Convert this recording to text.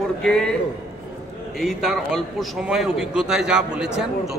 সম্পর্কে এই তার অল্প সময়ে অভিজ্ঞতায় যা বলেছেন।